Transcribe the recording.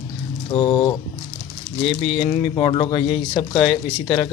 तो ये भी इन भी मॉडलों का यही सब का इसी तरह का।